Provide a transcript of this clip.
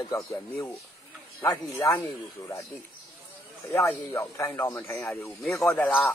ကြောက်ကြမေးဖို့ ငါရှိလာနေပြီဆိုတာသိ။ ဘုရားရှိရောက် ထိုင်တော့မထိုင်ရသေးဘူး။ မေးကောသလား။